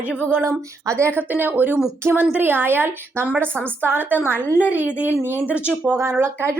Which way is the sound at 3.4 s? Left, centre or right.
Centre.